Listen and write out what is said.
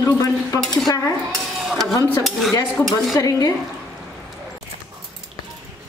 बन पक चुका है। अब हम सब गैस को बंद करेंगे।